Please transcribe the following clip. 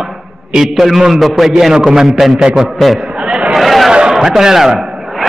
Y todo el mundo fue lleno como en Pentecostés. ¿Cuántos le alaban?